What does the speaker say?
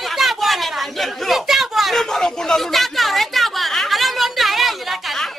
I t'a bɔ a la. I t'a bɔ a la. Ne m'a lɔn ko naloma. I t'a bɔ a la. Ala lɔnda a y'a yira ka na.